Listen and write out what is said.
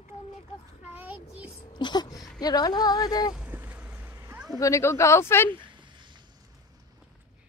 You're on holiday? We're going to go golfing?